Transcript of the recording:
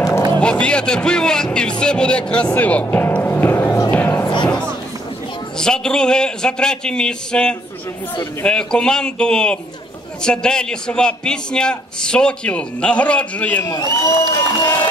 Поп'єте пиво, і все буде красиво. За третє місце команду ЦД «Лісова пісня» «Сокіл» нагороджуємо.